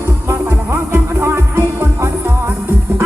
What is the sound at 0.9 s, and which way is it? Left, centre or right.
Music, right.